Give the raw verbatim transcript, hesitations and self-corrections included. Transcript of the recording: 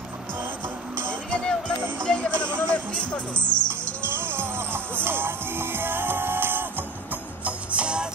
এদিকে নে, ওগুলো তো বুঝাই যাবে না, মনে হবে স্টিল ফটো। বুঝলি?